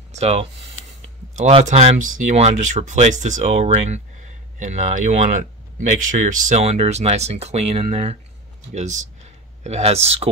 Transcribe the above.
So a lot of times you want to just replace this O-ring, and you want to make sure your cylinder is nice and clean in there, because if it has